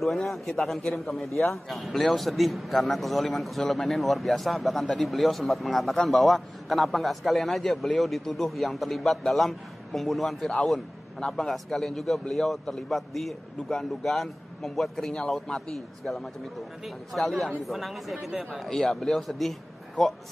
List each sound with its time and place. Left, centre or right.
0.0 s a man's voice: centre
18.3 s speech: centre
18.6 s a man's voice: centre